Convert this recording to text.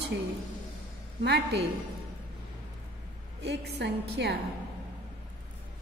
છે. માટે એક સંખ્યા.